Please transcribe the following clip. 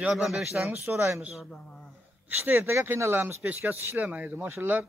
Yordam berishlaringizni so'raymiz. Qishda ertaga qiynalamiz, pechkasi ishlamaydi. Mashinalar.